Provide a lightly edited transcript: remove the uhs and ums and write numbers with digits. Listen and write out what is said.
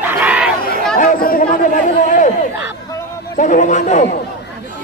Ayo satu komando Pak Joko, ayo. Satu komando.